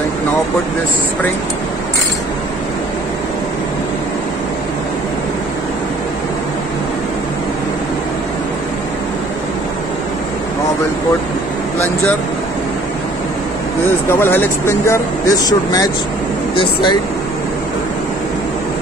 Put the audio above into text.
Now put this spring. Now we'll put plunger. This is double helix plunger. This should match this side.